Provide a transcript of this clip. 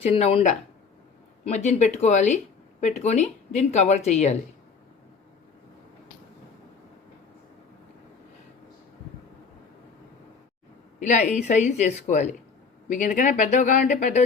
చిన్న ఉండ మధ్యన పెట్టుకోవాలి. పెట్టుకొని దీన్ని కవర్ చేయాలి. ఇలా ఈ సైజు చేసుకోవాలి. మీకు ఎందుకైనా పెద్దవి కావాలంటే పెద్దవి.